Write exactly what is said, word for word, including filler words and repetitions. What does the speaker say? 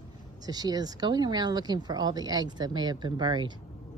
So she is going around looking for all the eggs that may have been buried.